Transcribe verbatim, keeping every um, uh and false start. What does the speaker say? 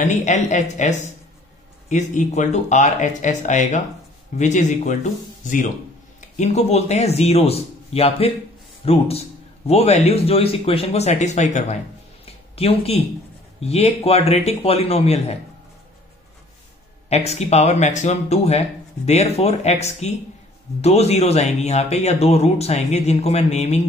यानी L H S is equal to R H S आएगा, which is equal to zero. इनको बोलते हैं जीरोस या फिर रूट्स, वो वैल्यूज जो इस इक्वेशन को सेटिस्फाई करवाएं। क्योंकि ये क्वाड्रेटिक पॉलिनोमियल है, x की power maximum to है, देयरफॉर x की दो जीरोस आएंगी यहां पे या दो रूट्स आएंगे जिनको मैं नेमिंग।